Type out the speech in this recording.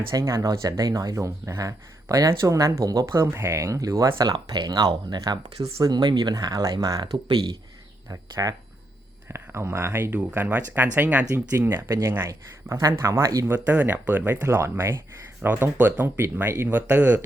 ใช้งานเราจะได้น้อยลงนะฮะ เพราะฉะนั้นช่วงนั้นผมก็เพิ่มแผงหรือว่าสลับแผงเอานะครับ ซึ่งไม่มีปัญหาอะไรมาทุกปีนะครับ เอามาให้ดูกันว่าการใช้งานจริงๆเนี่ยเป็นยังไง บางท่านถามว่าอินเวอร์เตอร์เนี่ยเปิดไว้ตลอดไหม เราต้องเปิดต้องปิดไหมอินเวอร์เตอร์